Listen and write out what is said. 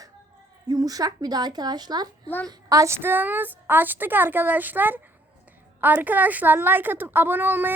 Yumuşak bir de arkadaşlar. Lan. Açtık arkadaşlar. Arkadaşlar, like atıp abone olmayı